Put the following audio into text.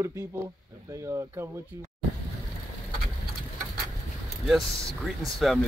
The people, if they come with you. Yes, greetings family.